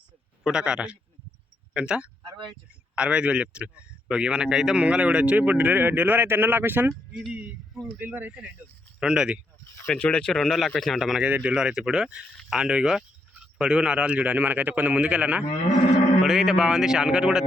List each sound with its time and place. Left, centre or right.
0.4 s a man's voice: centre; by 6.8 s right
7.1 s speech: centre
7.9 s speech: right
9.0 s speech: centre
9.8 s speech: centre
10.3 s a man's voice: centre
11.2 s a man's voice: right
16.2 s speech: centre